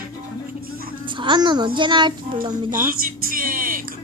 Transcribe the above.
저는 언제 나올지 모릅니다. 이집트의 그.